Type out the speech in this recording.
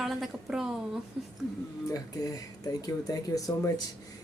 வளர்ந்தக்கப்புறம். Okay, thank you, thank you so much.